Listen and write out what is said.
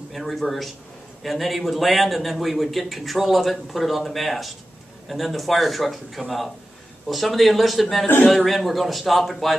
in reverse, and then he would land, and then we would get control of it and put it on the mast. And then the fire trucks would come out. Well, some of the enlisted men at the other end were going to stop it by